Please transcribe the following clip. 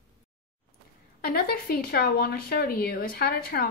Another feature I want to show to you is how to turn off